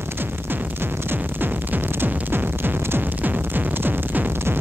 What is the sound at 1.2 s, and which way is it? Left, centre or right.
Music, right.